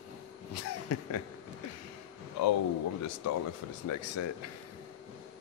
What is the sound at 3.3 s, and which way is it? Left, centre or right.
Speech, left.